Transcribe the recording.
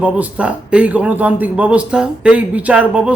ব্যবস্থা, এই গণতান্ত্রিক ব্যবস্থা, এই বিচার ব্যবস্থা।